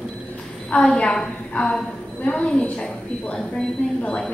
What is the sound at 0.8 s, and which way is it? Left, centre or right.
A woman's voice, centre.